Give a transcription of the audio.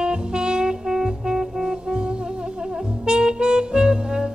(no speech)